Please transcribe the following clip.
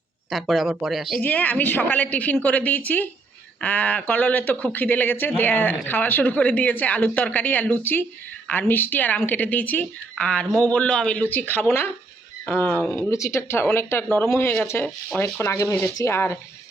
তারপরে আবার পরে আসি। এই যে আমি সকালে টিফিন করে দিয়েছি, কল্লোলে তো খুব খিদে লেগেছে, খাওয়া শুরু করে দিয়েছে। আলুর তরকারি আর লুচি আর মিষ্টি আর আম কেটে দিয়েছি। আর মৌ বললো আমি লুচি খাবো না, লুচিটা অনেকটা নরম হয়ে গেছে, অনেকক্ষণ আগে ভেজেছি। আর